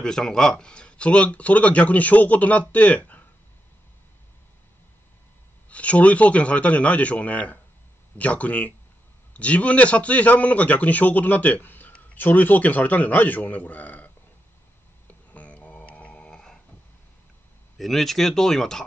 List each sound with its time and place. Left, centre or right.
0.0 s speech: centre
5.7 s a man's voice: centre
15.3 s a sound: centre
17.7 s speech: centre